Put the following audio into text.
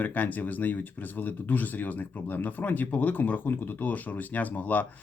Американці визнають, призвели до дуже серйозних проблем на фронті. По великому рахунку до того, що русня змогла.